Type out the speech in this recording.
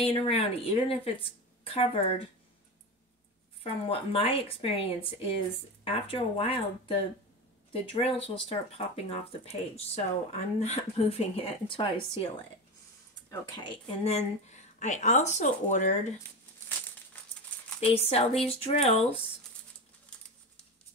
Laying around, even if it's covered, from what my experience is, after a while, the drills will start popping off the page. So I'm not moving it until I seal it. Okay, and then I also ordered, they sell these drills.